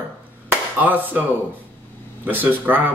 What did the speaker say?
Also, the subscribe.